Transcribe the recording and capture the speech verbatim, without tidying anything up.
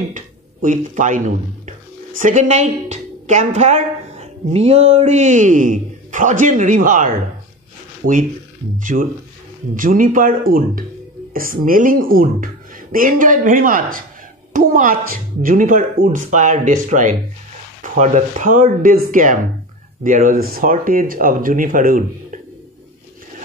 With pine wood. Second night, campfire near a frozen river with ju- juniper wood, smelling wood. They enjoyed very much. Too much juniper woods were destroyed. For the third day's camp, there was a shortage of juniper wood.